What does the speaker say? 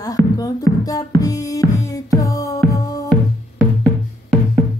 Con tu capricho.